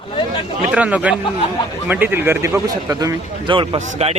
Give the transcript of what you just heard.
मित्रांनो, मंडीतील गर्दी बघू शकता तुम्ही. जवळपास गाडी.